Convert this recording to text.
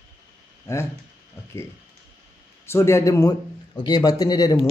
Eh, okey. So dia ada mode. Okey, button ni dia ada mode.